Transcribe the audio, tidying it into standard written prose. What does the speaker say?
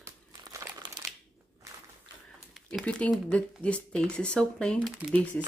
If you think that this taste is so plain, this is